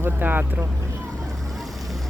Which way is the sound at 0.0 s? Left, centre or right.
Right.